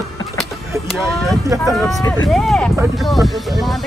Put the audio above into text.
いやいやいや、楽しい。ねえ、本当。